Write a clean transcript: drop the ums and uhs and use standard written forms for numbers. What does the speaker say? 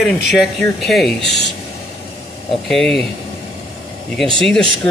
And check your case. Okay, you can see the screw.